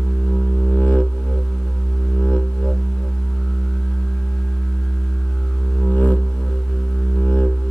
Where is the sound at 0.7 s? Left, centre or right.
Left.